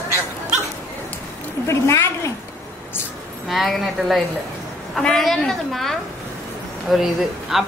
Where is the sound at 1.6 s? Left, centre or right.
Left.